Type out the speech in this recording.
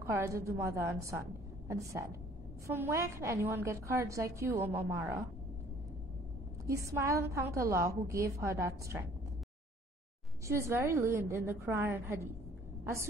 Courage of the mother and son, and said, "From where can anyone get courage like you, Umm Ammara?" He smiled and thanked Allah who gave her that strength. She was very learned in the Quran and Hadith. As